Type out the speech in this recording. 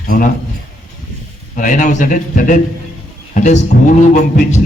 అవునా? మరి అయినా అంటే అంటే స్కూలు పంపించిన.